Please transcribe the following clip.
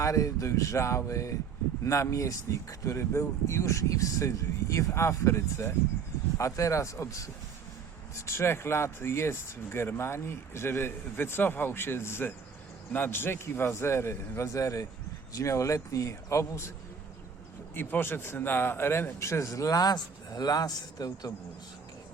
Stary, dojrzały namiestnik, który był już i w Syrii, i w Afryce, a teraz od 3 lat jest w Germanii, żeby wycofał się z nad rzeki Wezery, gdzie miał letni obóz, i poszedł na Ren przez las teutoburski.